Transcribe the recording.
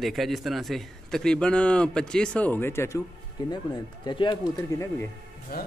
देखा जिस तरह से तकरीबन 2500 हो गए। चाचू, किन्ने को चाचू, कबूतर किन्ने को?